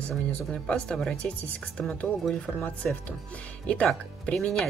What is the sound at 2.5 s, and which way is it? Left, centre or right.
Speech, centre.